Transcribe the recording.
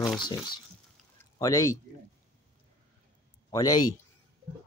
Pra vocês. Olha aí. Olha aí.